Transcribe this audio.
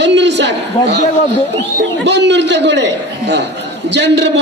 ಬಂದ್ರು ಸಾಕು, ಬಂದ್ರು ತಗೊಳ್ಳಿ ಜನರು.